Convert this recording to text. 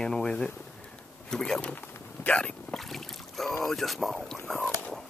In with it. Here we go. Got him. Oh, just small one. No.